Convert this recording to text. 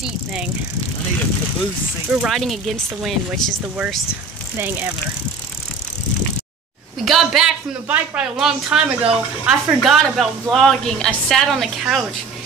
Seat thing. I need a caboose seat. We're riding against the wind, which is the worst thing ever. We got back from the bike ride a long time ago. I forgot about vlogging. I sat on the couch.